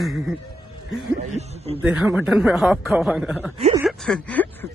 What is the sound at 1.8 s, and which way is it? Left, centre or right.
A man's voice, centre.